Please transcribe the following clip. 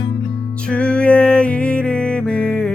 주의 이름을.